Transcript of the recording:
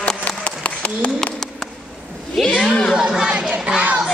Teen? You look like an